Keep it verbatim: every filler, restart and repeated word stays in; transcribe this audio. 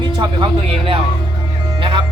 มีช่องเป็นของตัวเองแล้ว นะครับ